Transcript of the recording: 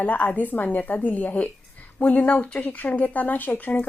आधीच मान्यता दिली आहे. मुलींना उच्च शिक्षण घेताना शैक्षणिक.